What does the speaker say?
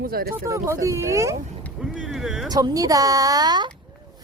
너무 잘했어요. 첫홀 버디. 접니다.